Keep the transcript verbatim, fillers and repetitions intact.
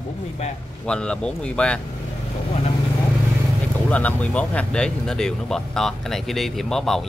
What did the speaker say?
bốn mươi ba. Hoành là bốn mươi ba. Cũ là năm mươi mốt. Cái cũ là năm mươi mốt ha. Đế thì nó đều, nó bọt to. Cái này khi đi thì bó bầu.